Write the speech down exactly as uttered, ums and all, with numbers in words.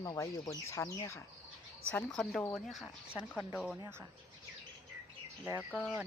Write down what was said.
มาไว้อยู่บนชั้นเนี่ยค่ะ ชั้นคอนโดเนี่ยค่ะ ชั้นคอนโดเนี่ยค่ะ แล้วก็